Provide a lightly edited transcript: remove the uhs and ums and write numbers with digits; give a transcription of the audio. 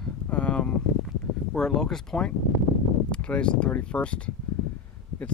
We're at Locust Point. Today's the 31st. It's